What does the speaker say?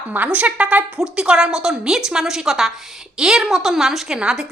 মানুষের টাকায় ফুর্তি করার মতো নিচ মানসিকতা, এর মতন মানুষকে না দেখলে।